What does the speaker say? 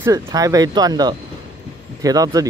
是台北段的铁道之旅。